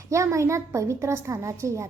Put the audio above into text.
या महिन्यात पवित्र स्थानाची.